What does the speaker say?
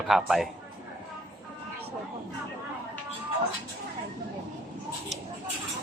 พาไป